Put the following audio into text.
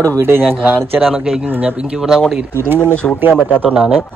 വിട്, ഞാൻ കാണിച്ചു തരാന്നൊക്കെ ആയിരിക്കും കുഞ്ഞാപ്പി. എനിക്ക് ഇവിടെ അങ്ങോട്ട് തിരിഞ്ഞൊന്ന് ഷൂട്ട് ചെയ്യാൻ പറ്റാത്തതുകൊണ്ടാണ്.